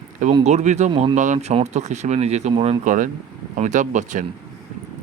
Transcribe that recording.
এবং গর্বিত মোহনবাগান সমর্থক হিসেবে নিজেকে মনে করেন অমিতাভ বচ্চন।